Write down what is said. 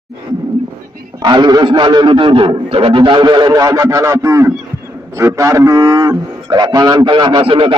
Ali Usman yang dituju, coba diganggu oleh Muhammad Hanafi. Supardi ke lapangan tengah masih.